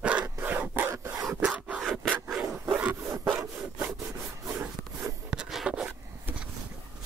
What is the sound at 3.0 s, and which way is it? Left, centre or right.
Rub, right.